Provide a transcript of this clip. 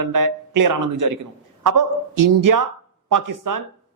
Clear ആണെന്ന് വിചാരിക്കുന്നു. അപ്പോൾ ഇന്ത്യ, പാകിസ്ഥാൻ.